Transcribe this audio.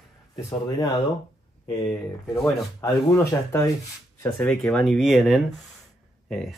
Desordenado. Pero bueno, algunos ya están, ya se ve que van y vienen.